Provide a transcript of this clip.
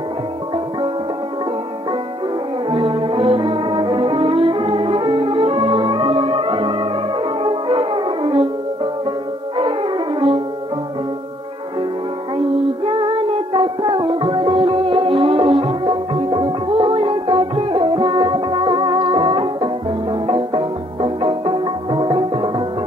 अनजान तसव्वुर में एक फूल सा चेहरा था।